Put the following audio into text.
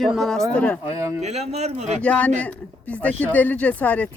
Manastırı. Gelen var mı? Yani bizdeki deli cesaret.